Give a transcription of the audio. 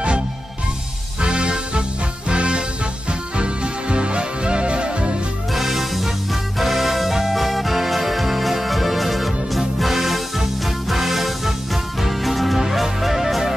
(no speech)